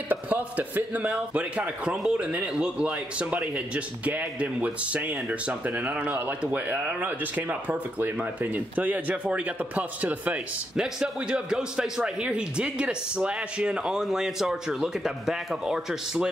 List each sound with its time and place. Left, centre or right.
0.1 s speech: right